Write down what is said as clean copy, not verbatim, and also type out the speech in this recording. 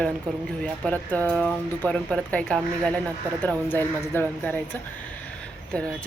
दळण करून घेऊया. परत दुपारून परत काही काम निघालं ना, परत राहून जाईल माझं दळण करायचं. तर.